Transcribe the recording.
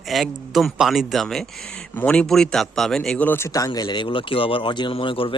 একদম পানির দামে মণিপুরি তাঁত পাবেন। এগুলো হচ্ছে টাঙ্গাইলের, এগুলো কেউ আবার অরিজিনাল মনে করবেন।